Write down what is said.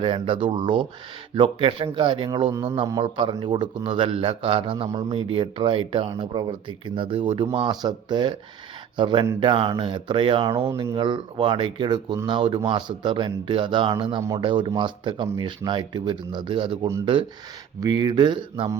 തരേണ്ടതുള്ളൂ. Location കാര്യങ്ങളൊന്നും നമ്മൾ പറഞ്ഞു കൊടുക്കുന്നതല്ല. കാരണം നമ്മൾ മീഡിയേറ്ററായിട്ടാണ് പ്രവർത്തിക്കുന്നത്. ഒരു മാസത്തെ റെന്റാണ്. എത്രയാണോ നിങ്ങൾ വാടകയ്ക്ക് എടുക്കുന്ന ഒരു മാസത്തെ റെൻറ്റ്, അതാണ് നമ്മുടെ ഒരു മാസത്തെ കമ്മീഷനായിട്ട് വരുന്നത്. അതുകൊണ്ട് വീട് നമ്മൾ.